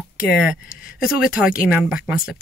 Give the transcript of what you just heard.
Och det tog ett tag innan Backman släppte.